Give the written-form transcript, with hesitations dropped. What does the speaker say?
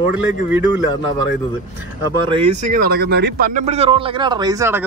റോഡിലേക്ക് വിടൂല എന്നാ പറയുന്നത്. അപ്പൊ റേസിംഗ് നടക്കുന്ന ഈ പന്നം പിടിച്ച റോഡിൽ എങ്ങനെയാണ് റേസ് നടക്കുന്നത്?